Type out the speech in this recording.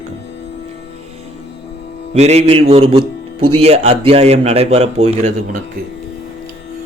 விரைவில் ஒரு புதிய அத்தியாயம் நடைபெறப் போகிறது உனக்கு.